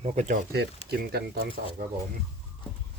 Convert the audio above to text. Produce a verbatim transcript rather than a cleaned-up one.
นกกระจอกเทศกินกันตอนเสาร์ครับผม